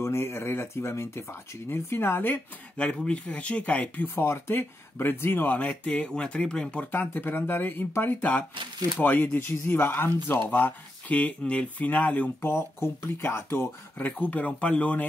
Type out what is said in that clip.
Relativamente facili. Nel finale la Repubblica Ceca è più forte, Brezinova mette una tripla importante per andare in parità e poi è decisiva Hamzova che nel finale un po' complicato recupera un pallone.